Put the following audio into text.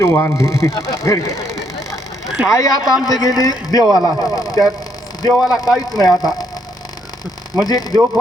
आणली घरी. आई आता आमची गेली देवाला, त्या देवाला काहीच नाही आता, म्हणजे देव.